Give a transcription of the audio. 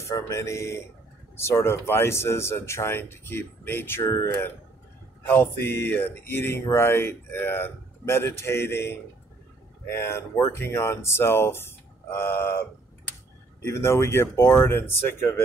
From any sort of vices and trying to keep nature and healthy and eating right and meditating and working on self. Even though we get bored and sick of